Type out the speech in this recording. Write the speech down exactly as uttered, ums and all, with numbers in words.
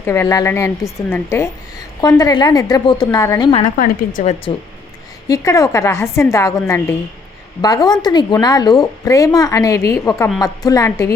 వెళ్ళాలని అనిపిస్తుందంటే కొందరు ఎలా నిద్రపోతున్నారని మనకు అనిపించవచ్చు. ఇక్కడ ఒక రహస్యం దాగుందండి. భగవంతుని గుణాలు, ప్రేమ అనేవి ఒక మత్తు లాంటివి.